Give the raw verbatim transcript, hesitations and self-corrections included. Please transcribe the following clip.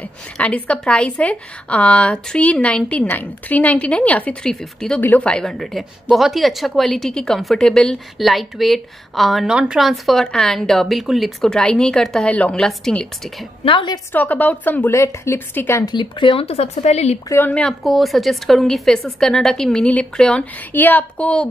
And इसका price है three ninety nine three ninety nine या फिर थ्री फिफ्टी, तो below five hundred है। बहुत ही अच्छा क्वालिटी की, comfortable, light weight, non transfer and बिल्कुल लिप्स को ड्राई नहीं करता है, long lasting lipstick है। Now let's talk about some bullet lipstick and lip crayon. तो सबसे पहले लिप क्रेयॉन में आपको सजेस्ट करूंगी फेसेस कनाडा की mini lip crayon. ये आपको।